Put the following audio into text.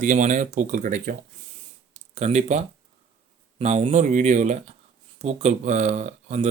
அதிகமான பூக்கள் கிடைக்கும். கண்டிப்பாக நான் இன்னொரு வீடியோவில் பூக்கள் வந்து.